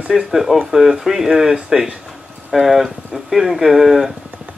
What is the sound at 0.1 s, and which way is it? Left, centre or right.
Speech, centre.